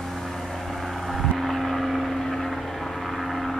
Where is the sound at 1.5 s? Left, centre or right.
Centre.